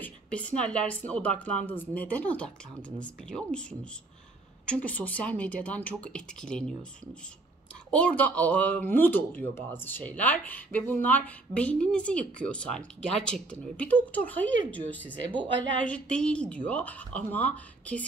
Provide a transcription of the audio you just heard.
Besin alerjisine odaklandınız. Neden odaklandınız biliyor musunuz? Çünkü sosyal medyadan çok etkileniyorsunuz. Orada moda oluyor bazı şeyler ve bunlar beyninizi yıkıyor sanki. Gerçekten öyle. Bir doktor hayır diyor size, bu alerji değil diyor ama kesin.